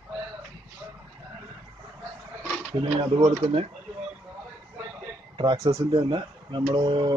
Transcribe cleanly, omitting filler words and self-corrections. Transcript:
പിന്നെ അതുപോലെ തന്നെ ട്രാക്സസിന്റെ തന്നെ നമ്മൾ.